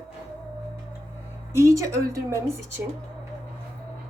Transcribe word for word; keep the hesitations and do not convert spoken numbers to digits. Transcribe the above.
İyice öldürmemiz için.